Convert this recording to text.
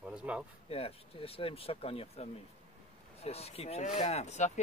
On his mouth? Yeah, just let him suck on your thumb. Just keeps him calm.